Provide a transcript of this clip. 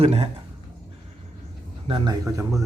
ดนะฮะ ด้านในก็จะมืด